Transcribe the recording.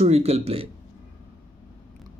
Historical play.